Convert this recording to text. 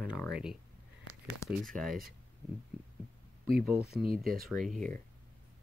Already. Because please, guys, we both need this right here.